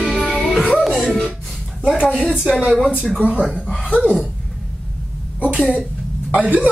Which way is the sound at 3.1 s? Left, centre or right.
Right.